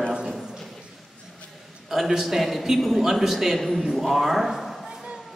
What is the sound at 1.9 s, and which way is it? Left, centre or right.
A man's voice, centre.